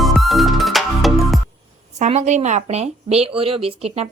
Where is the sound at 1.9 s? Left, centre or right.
Right.